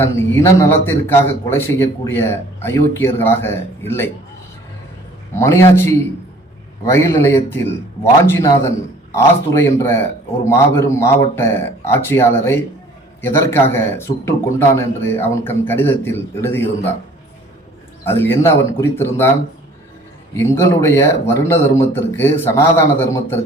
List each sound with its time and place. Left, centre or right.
0.0 s a man's voice: centre
5.3 s a man's voice: centre
18.0 s a man's voice: centre
20.3 s a man's voice: centre